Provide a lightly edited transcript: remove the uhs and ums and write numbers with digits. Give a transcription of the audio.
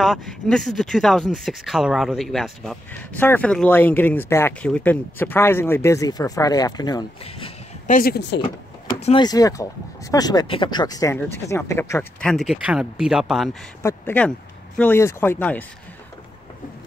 And this is the 2006 Colorado that you asked about. Sorry for the delay in getting this back to you. We've been surprisingly busy for a Friday afternoon. But as you can see, it's a nice vehicle, especially by pickup truck standards, because, you know, pickup trucks tend to get kind of beat up on. But again, it really is quite nice.